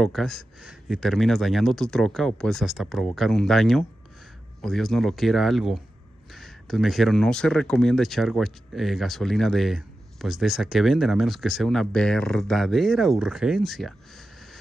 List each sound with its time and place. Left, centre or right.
0.0 s speech: centre